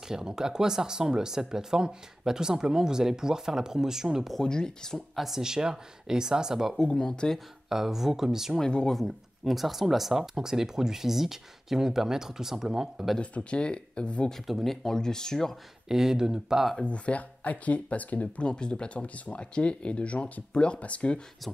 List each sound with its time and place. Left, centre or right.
0.1 s speech: centre
4.4 s speech: centre
5.1 s speech: centre
5.4 s speech: centre
6.8 s speech: centre
7.7 s speech: centre
8.6 s speech: left
8.9 s speech: centre
13.2 s speech: left
14.5 s speech: centre
15.9 s speech: centre
16.8 s speech: left
18.4 s speech: left